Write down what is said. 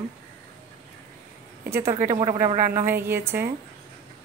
এই যে তরকারিটা মোটামুটি আমার রান্না হয়ে গিয়েছে।